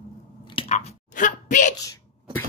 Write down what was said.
Bitch!